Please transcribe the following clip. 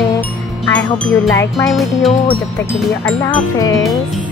I hope you like my video. जब तक के लिए अल्लाह हाफिज़।